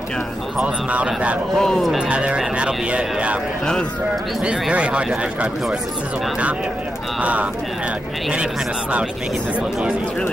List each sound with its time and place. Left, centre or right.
0.6 s speech: centre
1.6 s speech: centre
2.0 s speech: centre
4.4 s speech: centre
7.2 s speech: centre